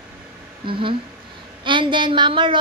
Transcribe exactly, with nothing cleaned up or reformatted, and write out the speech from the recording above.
Mm-hmm. And then Mama